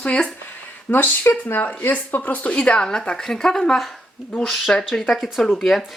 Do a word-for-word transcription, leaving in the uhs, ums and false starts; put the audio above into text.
Jest no świetna, jest po prostu idealna. Tak, rękawy ma dłuższe, czyli takie, co lubię.